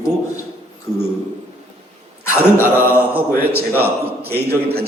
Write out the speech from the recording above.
그리고 그 다른 나라하고의 제가 개인적인.